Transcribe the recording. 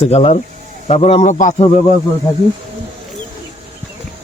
Colour. তারপর আমরা পাথর ব্যবহার করে থাকি।